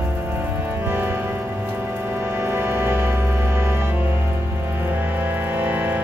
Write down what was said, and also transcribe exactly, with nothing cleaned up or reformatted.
(no speech)